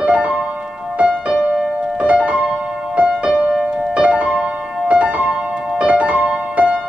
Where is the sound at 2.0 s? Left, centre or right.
Right.